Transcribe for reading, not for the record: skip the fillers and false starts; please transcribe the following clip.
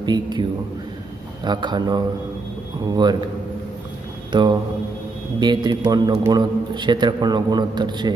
PQ આખાનો વર્ગ. તો બે ત્રિકોણનો ક્ષેત્રફળનો ગુણોત્તર છે.